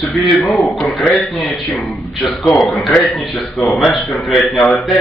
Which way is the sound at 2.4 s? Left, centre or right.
Centre.